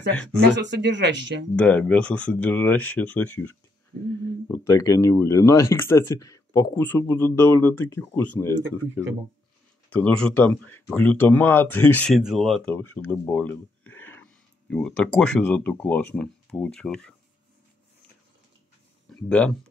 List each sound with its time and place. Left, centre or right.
0.1 s speech: centre
0.4 s speech: right
1.6 s speech: centre
19.0 s speech: centre